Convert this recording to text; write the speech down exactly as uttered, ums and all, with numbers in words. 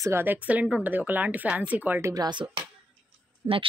కాదు, ఎక్సలెంట్ ఉంటుంది. ఒకలాంటి fancy quality brasso. Next.